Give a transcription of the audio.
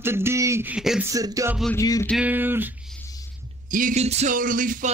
The D, it's a W, dude. You could totally.